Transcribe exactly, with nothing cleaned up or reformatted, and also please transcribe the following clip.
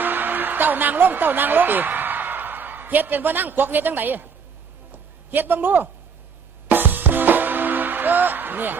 เจ้านางลงเจ้านางลง เฮ็ดเป็นบ่นั่งกวกเฮ็ดจังได เฮ็ดเบิ่งดู เออเนี่ย